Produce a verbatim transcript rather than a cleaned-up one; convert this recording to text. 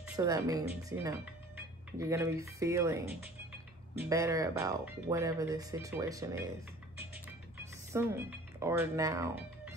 So that means, you know, you're gonna be feeling better about whatever this situation is soon or now.